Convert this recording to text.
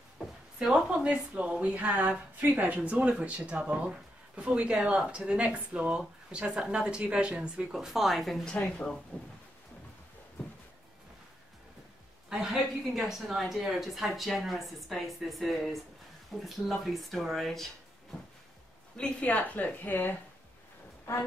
So up on this floor we have three bedrooms, all of which are double. Before we go up to the next floor, which has another two bedrooms, we've got five in total. I hope you can get an idea of just how generous a space this is. All this lovely storage. Leafy outlook here. And